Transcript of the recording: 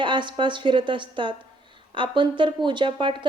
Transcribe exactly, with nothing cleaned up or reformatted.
आसपास फिरत असतात. आपण तर पूजापाठ.